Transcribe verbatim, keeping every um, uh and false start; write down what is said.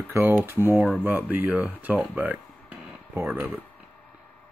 A call tomorrow about the uh, talkback part of it.